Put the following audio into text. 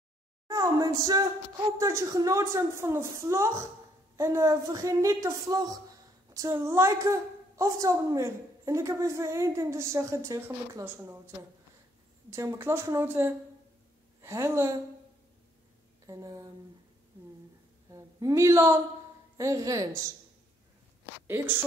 Nou mensen, hoop dat je genoten hebt van de vlog. En vergeet niet de vlog te liken of te abonneren. En ik heb even één ding te zeggen tegen mijn klasgenoten. Tegen mijn klasgenoten Helle en Milan en Rens. Ik